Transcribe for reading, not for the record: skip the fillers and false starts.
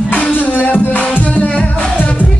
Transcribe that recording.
To the left, the left, the left.